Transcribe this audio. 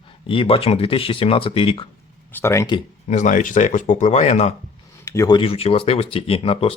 І бачимо 2017 рік. Старенький. Не знаю, чи це якось повпливає на його ріжучі властивості і на то,